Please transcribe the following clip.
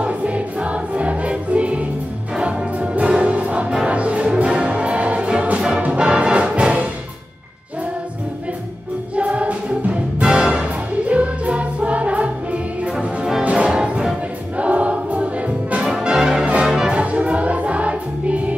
Sitting on 17, nothing to lose, off my shoes, and you'll know what I mean. Just goofing, just goofing, I can do just what I please. Just goofing, no fooling, natural as I can be.